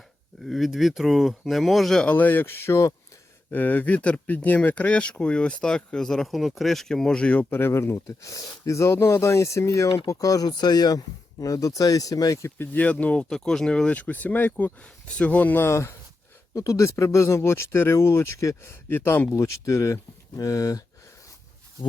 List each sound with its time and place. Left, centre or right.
0.4 s speech: centre
2.0 s speech: left
3.5 s speech: left
12.5 s speech: centre
15.7 s speech: left